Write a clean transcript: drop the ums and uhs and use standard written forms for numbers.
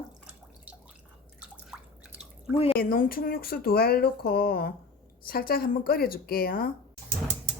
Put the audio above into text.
물에 농축 육수 2알 넣고 살짝 한번 끓여줄게요.